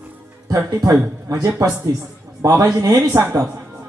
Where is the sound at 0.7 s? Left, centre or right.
Right.